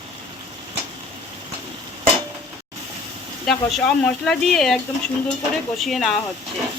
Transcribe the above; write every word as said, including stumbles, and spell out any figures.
দেখো সব মশলা দিয়ে একদম সুন্দর করে কষিয়ে নেওয়া হচ্ছে।